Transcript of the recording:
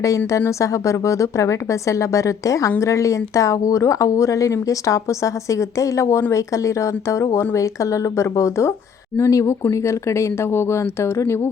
ಕಡೆಯಿಂದನೂ ಸಹ ಬರ್ಬೋದು. ಪ್ರೈವೇಟ್ ಬಸ್ ಎಲ್ಲ ಬರುತ್ತೆ. ಅಂಗ್ರಳ್ಳಿ ಅಂತ ಆ ಊರು, ಆ ಊರಲ್ಲಿ ನಿಮಗೆ ಸ್ಟಾಪು ಸಹ ಸಿಗುತ್ತೆ. ಇಲ್ಲ ಓನ್ ವೆಹಿಕಲ್ ಇರೋ ಅಂಥವ್ರು ಓನ್ ವೆಹಿಕಲಲ್ಲೂ ಬರ್ಬೋದು. ಇನ್ನು ನೀವು ಕುಣಿಗಲ್ ಕಡೆಯಿಂದ ಹೋಗುವಂಥವ್ರು ನೀವು.